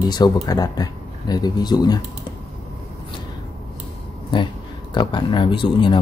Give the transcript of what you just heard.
Đi sâu vào cài đặt này. Đây tôi ví dụ nhé. Đây, các bạn ví dụ như là.